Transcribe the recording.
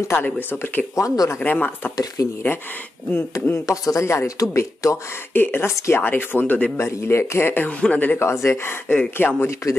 Questo perché quando la crema sta per finire posso tagliare il tubetto e raschiare il fondo del barile, che è una delle cose che amo di più.